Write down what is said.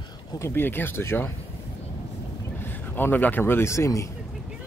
Who can be against us, y'all? I don't know if y'all can really see me.